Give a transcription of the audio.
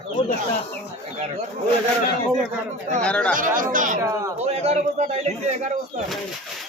11টা। ও 11 বস্তা ডাইল আইছে, 11 বস্তা।